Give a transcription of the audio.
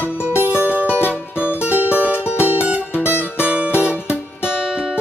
(no speech)